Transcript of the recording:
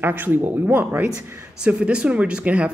Actually what we want, right? So for this one, we're just going to have